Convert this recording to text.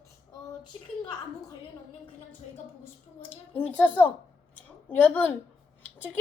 치킨과 아무 관련 없는 그냥 저희가 보고 싶은 것을 이미 쳤어. 여러분. 치킨.